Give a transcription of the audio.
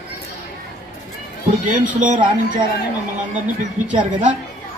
ఇప్పుడు గేమ్స్లో రాణించారని మిమ్మల్ని అందరినీ పిలిపించారు కదా.